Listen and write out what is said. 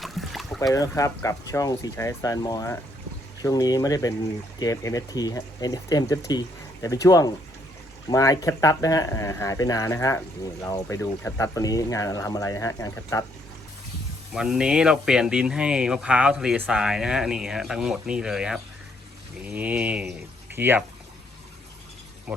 พบไปแล้วนะครับกับช่องสีชัยสไตล์มอฮะ ช่วงนี้ไม่ได้เป็นเกม MST ฮะ NFMFT แต่เป็นช่วง My Cactus นะฮะหายไปนานนะฮะนี่เราไปดูแคคตัสวันนี้งานเราทำอะไรนะฮะงานแคคตัส วันนี้เราเปลี่ยนดินให้มะพร้าวทะเลทรายนะฮะนี่ฮะทั้งหมดนี่เลยครับ นี่เพียบ หมด